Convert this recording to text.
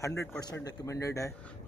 100% recommended है।